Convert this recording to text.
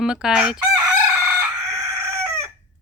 Вмикають.